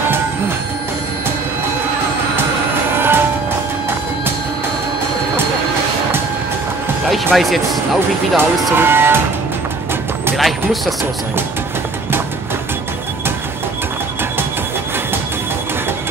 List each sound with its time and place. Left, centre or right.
3.0 s music: right
7.3 s speech: centre
8.7 s speech: right
10.3 s speech: centre